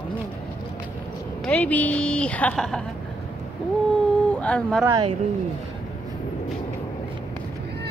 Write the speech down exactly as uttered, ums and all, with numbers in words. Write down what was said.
Baby! Ooh, Almarai.